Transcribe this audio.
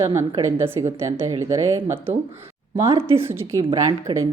ನನ್ನ ಕಡೆಯಿಂದ ಸಿಗುತ್ತೆ ಅಂತ ಹೇಳಿದ್ದಾರೆ. ಮತ್ತು ಮಾರುತಿ ಸುಜುಕಿ ಬ್ರ್ಯಾಂಡ್ ಕಡೆಯಿಂದ.